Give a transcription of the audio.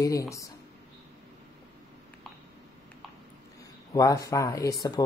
Settings. Wi-Fi is supported.